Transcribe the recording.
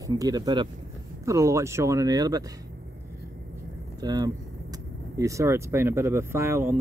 Can get a bit of light shining out of it. Yeah, sorry it's been a bit of a fail on